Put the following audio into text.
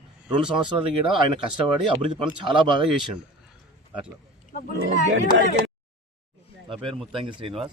2 సంవత్సరాలు కూడా ఆయన కష్టపడి అభివృద్ధి పనులు చాలా బాగా చేసిండు. అట్లా. నా పేరు ముత్తంగి శ్రీనివాస్.